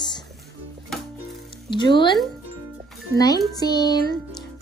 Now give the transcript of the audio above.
June 19.